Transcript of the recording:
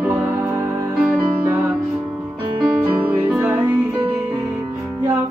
Bwana, nikujue zaidi ya.